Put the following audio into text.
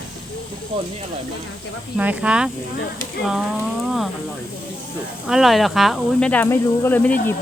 ทุกคนนี่อร่อยมาก ไหนคะ อ๋อ อร่อยที่สุด อร่อยเหรอคะ อุ้ยแม่ดาไม่รู้ก็เลยไม่ได้หยิบ